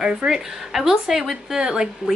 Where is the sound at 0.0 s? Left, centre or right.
Centre.